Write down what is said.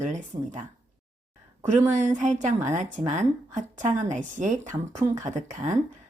했습니다. 구름은 살짝 많았지만 화창한 날씨에 단풍 가득한